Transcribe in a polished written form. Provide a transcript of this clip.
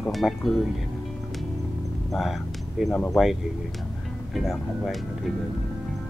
Con mắt nó vậy nè. Mà khi nào mà quay thì vậy nè, khi nào không quay nữa thì vậy.